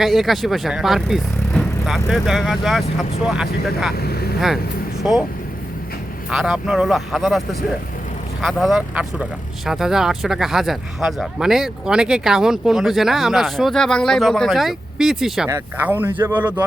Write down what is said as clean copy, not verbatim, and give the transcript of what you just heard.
81 পয়সা per piece. তাতে দেখা যায় 780 টাকা। শো, আর আপনার হলো হাজার আসতেছে 7,800 টাকা। 7,800 টাকা হাজার। হাজার। মানে অনেকে কাহন পণ বুঝে না, আমরা সোজা বাংলায় বলতে চাই পিচ হিসাব। হ্যাঁ, কাহন হিসেবে হলো।